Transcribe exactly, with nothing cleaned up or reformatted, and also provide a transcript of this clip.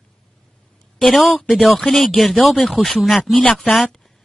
عراق به داخل گرداب خشونت می‌لغزد.